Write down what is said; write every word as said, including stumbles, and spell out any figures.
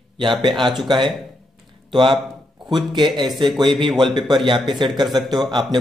यहाँ पे आ चुका है। तो आप खुद के ऐसे कोई भी वॉलपेपर यहाँ पे सेट कर सकते हो। आपने।